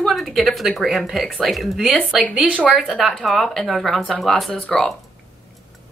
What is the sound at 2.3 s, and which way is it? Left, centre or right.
Speech, right.